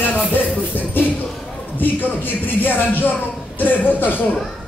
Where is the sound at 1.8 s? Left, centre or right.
Left.